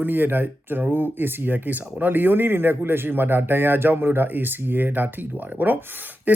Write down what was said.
ရဲ့ဒါကျွန်တော်တို့ AC ရဲ့ကိစ္စပေါ့နော်။ Leoni အနေနဲ့ခုလက်ရှိမှာဒါဒဏ်ရာကြောင့်မလို့ဒါ AC ရဲ့ဒါထိသွားတယ်ပေါ့နော်။